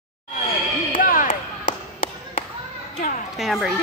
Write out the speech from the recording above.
You got it. Got it. Amber, you